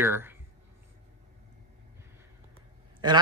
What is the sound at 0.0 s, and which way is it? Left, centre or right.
Speech, centre.